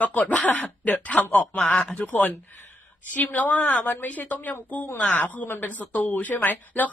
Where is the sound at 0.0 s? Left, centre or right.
Left.